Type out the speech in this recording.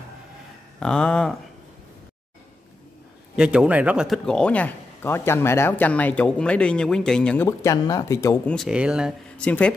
Đó. Gia chủ này rất là thích gỗ nha. Có tranh mã đáo, tranh này chủ cũng lấy đi nha quý anh chị. Những cái bức tranh đó thì chủ cũng sẽ xin phép.